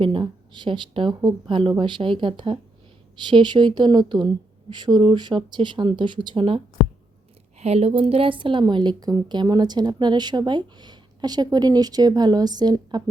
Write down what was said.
না, শেষটা হোক ভালোবাসায় গাথা। শেষই তো নতুন শুরুর সবচেয়ে শান্ত সূচনা। হ্যালো বন্ধুরা, আসসালামু আলাইকুম। কেমন আছেন আপনারা সবাই? আশা করি নিশ্চয়ই ভালো আছেন।